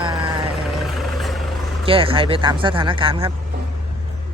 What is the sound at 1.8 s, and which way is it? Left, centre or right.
Speech, centre.